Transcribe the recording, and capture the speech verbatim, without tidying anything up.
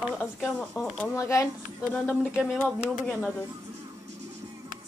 Als ik hem online ga, dan, dan moet ik hem helemaal opnieuw beginnen. Dus.